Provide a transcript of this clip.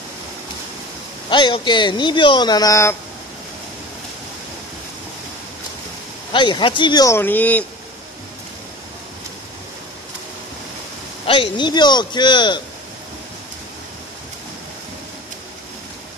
はい、OK。2秒7。はい、8秒2。はい、2秒9。